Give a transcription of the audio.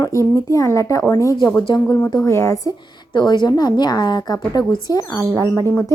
এমনিতেই আলনাটা অনেক জবরজঙ্গল মতো হয়ে আছে, তো ওই জন্য আমি কাপড়টা গুছিয়ে আলমারির মধ্যে।